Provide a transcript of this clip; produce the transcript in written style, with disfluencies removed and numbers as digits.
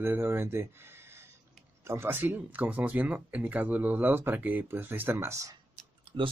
Obviamente tan fácil como estamos viendo, en mi caso de los dos lados, para que pues resistan más. Los